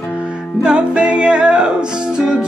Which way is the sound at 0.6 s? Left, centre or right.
Centre.